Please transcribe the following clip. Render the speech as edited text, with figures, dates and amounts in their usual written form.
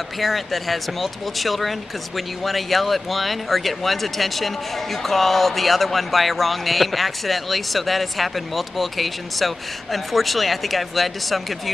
A parent that has multiple children, because when you want to yell at one or get one's attention, you call the other one by a wrong name accidentally. So that has happened multiple occasions. So unfortunately, I think I've led to some confusion.